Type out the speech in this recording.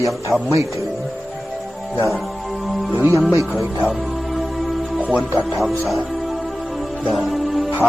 ยังทำไม่ถึง นะ หรือยังไม่เคยทำ ควรกระทำซะ นะ